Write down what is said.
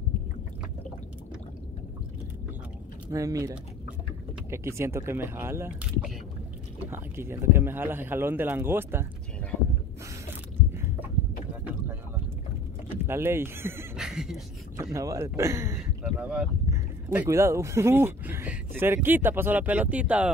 No me mira. Que aquí siento que me jala. Aquí siento que me jala el jalón de langosta. La ley. La naval. La naval. Uy, cuidado. Cerquita pasó la pelotita.